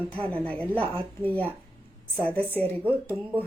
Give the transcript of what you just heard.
ನನ್ನ ಎಲ್ಲ ಆತ್ಮೀಯ ಸದಸ್ಯರಿಗೂ ತುಂಬ.